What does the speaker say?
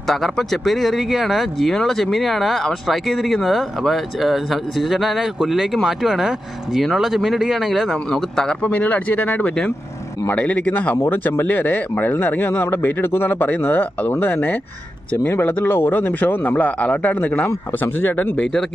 തകർപ്പൻ ചെപ്പേരി കയറിയിരിക്കുകയാണ്. ജീവനുള്ള ചെമ്മീനെയാണ് അവൻ സ്ട്രൈക്ക് ചെയ്തിരിക്കുന്നത്. അപ്പോൾ സിജു ചേട്ടൻ അതിനെ കൊല്ലിലേക്ക് മാറ്റുവാണ്. ജീവനുള്ള ചെമ്മീൻ ഇടുകയാണെങ്കിൽ നമുക്ക് തകർപ്പൻ മീനുകൾ അടിച്ചു കയറ്റാനായിട്ട് പറ്റും. മടയിലിരിക്കുന്ന ഹമൂറും ചെമ്പല്ലി വരെ മഴയിൽ നിന്ന് ഇറങ്ങി വന്ന് നമ്മുടെ ബെയ്റ്റ് എടുക്കുമെന്നാണ് പറയുന്നത്. അതുകൊണ്ട് തന്നെ ചെമ്മീൻ വെള്ളത്തിലുള്ള ഓരോ നിമിഷവും നമ്മൾ അലേർട്ടായിട്ട് നിൽക്കണം. അപ്പോൾ ശംസു ചേട്ടൻ ബെയ്റ്റ് ഇറക്കി.